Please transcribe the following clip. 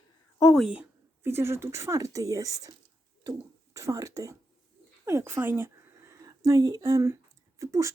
Oj, widzę, że tu czwarty jest. Tu czwarty. O, jak fajnie. No i wypuszczę.